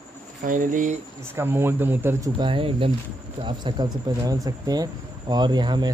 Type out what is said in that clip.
Finally इसका मुंह एकदम उतर चुका है, एकदम आप शकल से पहचान सकते हैं। और यहाँ मैं।